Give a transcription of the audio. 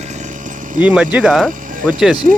ఈ మజ్జిగ వచ్చేసి.